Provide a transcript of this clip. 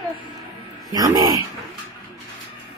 Yummy.